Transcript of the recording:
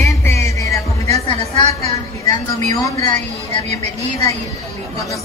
De la comunidad Salasaca, y dando mi honra y la bienvenida y conocer.